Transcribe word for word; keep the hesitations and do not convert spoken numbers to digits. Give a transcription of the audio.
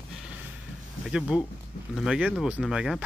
Aka, bu nimaga endi bu nimaga?